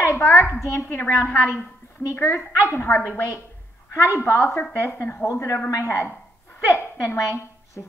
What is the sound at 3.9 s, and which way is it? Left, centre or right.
Speech, left.